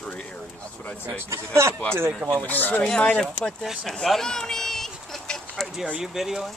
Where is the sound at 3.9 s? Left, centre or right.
Centre.